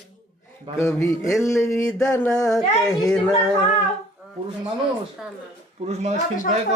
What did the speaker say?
কভি এলবিদা না কহেনা। পুরুষ মানুষ, পুরুষ মানুষ।